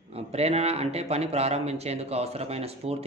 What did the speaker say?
ప్రేరణ అంటే పని ప్రారంభించేందుకు అవసరమైన స్ఫూర్తి.